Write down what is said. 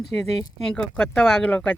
ఇది ఇంకో కొత్త వాగులోకి.